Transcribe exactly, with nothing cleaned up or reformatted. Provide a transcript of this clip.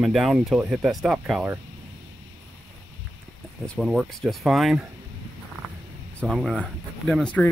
Down until it hit that stop collar. This one works just fine. So I'm gonna demonstrate.